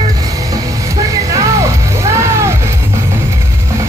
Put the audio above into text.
Sing it now, loud!